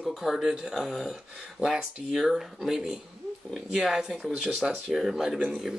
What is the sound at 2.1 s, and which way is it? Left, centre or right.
Speech, centre.